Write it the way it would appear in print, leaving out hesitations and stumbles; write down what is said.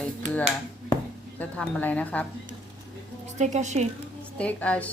เกลือ จะทำอะไรนะครับ Steak haché. สเต็กอา